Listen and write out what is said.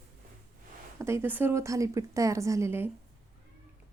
आता इथं सर्व थालीपीठ तयार झालेले आहे.